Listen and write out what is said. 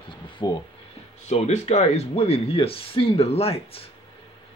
Before. So this guy is willing. He has seen the light.